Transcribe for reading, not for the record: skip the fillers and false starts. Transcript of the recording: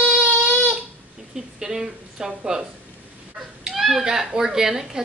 It keeps getting so close. We got organic